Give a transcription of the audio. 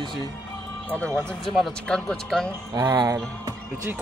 是。我反正这马就一工过一工。啊，日子。